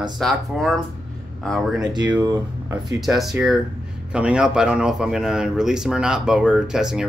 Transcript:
Stock form. We're gonna do a few tests here coming up. I don't know if I'm gonna release them or not, but we're testing